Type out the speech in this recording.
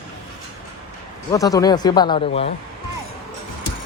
ว่าถ้าตัวนี้ซื้อบ้านเราดีกว่า ใช่